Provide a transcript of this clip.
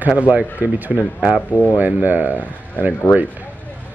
Kind of like in between an apple and a grape.